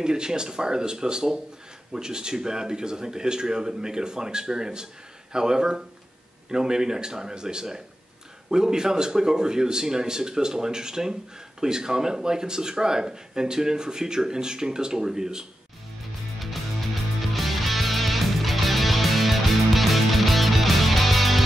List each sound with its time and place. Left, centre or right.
0.0 s speech: centre
17.2 s music: centre